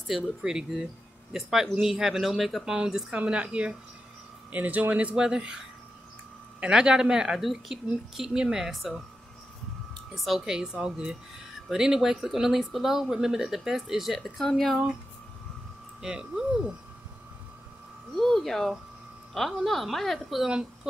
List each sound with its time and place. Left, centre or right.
0.4 s speech: centre
2.6 s speech: centre
3.1 s a woman's voice: right
5.1 s speech: centre
6.6 s speech: centre
7.3 s a woman's voice: centre
10.1 s speech: centre
16.0 s speech: centre
18.1 s a woman's voice: centre